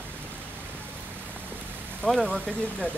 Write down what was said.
Thôi được rồi, cái gì để.